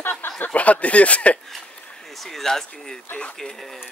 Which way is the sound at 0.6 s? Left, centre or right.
Left.